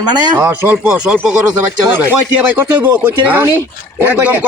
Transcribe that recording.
মানে? হ্যাঁ, স্বল্প স্বল্প খরচে বাচ্চা দেবে। কয়টিয়া ভাই কত হইব? কইছে না উনি? একদম।